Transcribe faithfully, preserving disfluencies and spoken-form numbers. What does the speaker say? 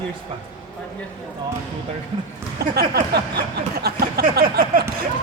Years pa. Five years na. Oo, shooter ka na.